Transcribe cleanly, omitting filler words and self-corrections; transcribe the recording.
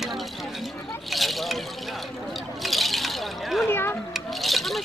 Julia!